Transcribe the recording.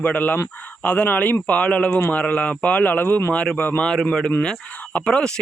மாறுபடலாம். அதனாலையும் பால் அளவு மாறலாம், பால் அளவு மாறுபடுங்க. அப்புறம்.